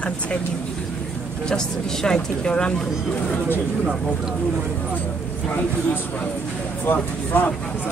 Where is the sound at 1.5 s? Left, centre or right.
Centre.